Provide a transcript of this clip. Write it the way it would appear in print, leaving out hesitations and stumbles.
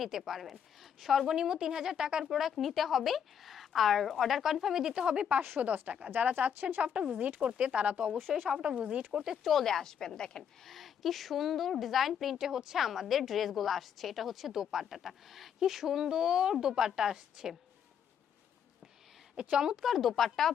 নিতে পারবেন। সর্বনিম্ন 3000 টাকার প্রোডাক্ট নিতে হবে, আর অর্ডার কনফার্মে দিতে হবে 510 টাকা। যারা চাচ্ছেন শপটা ভিজিট করতে, তারা তো অবশ্যই শপটা ভিজিট করতে চলে আসবেন। দেখেন কি সুন্দর ডিজাইন প্রিন্টে হচ্ছে আমাদের ড্রেসগুলো আসছে। এটা হচ্ছে দোপাট্টাটা, কি সুন্দর দোপাট্টা আসছে, এই চমৎকার দোপাট্টা।